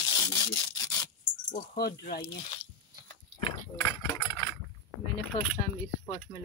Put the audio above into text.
बहुत ड्राई है। तो मैंने फर्स्ट टाइम इस पॉट में।